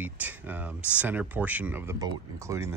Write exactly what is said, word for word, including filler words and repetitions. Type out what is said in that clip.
Um, center portion of the boat, including the